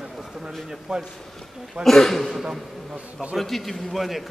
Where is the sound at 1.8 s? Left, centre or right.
Centre.